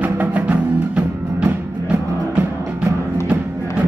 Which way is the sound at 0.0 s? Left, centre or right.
Right.